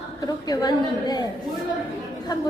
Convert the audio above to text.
그렇게 왔는데 한.